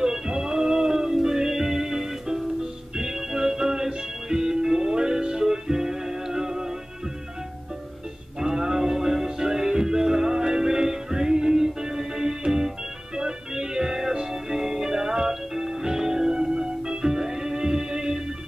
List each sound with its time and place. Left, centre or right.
0.0 s music: centre
3.0 s organ: centre
8.4 s music: centre